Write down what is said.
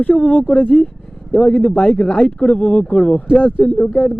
বসে উপভোগ করেছি, এবার কিন্তু বাইক রাইড করে উপভোগ করবো। Just look at.